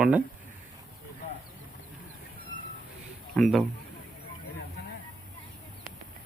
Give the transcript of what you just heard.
అంత.